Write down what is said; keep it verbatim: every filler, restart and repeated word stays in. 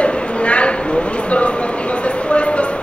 El tribunal, visto los motivos expuestos,